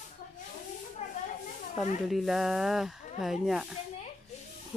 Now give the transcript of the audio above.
Alhamdulillah banyak.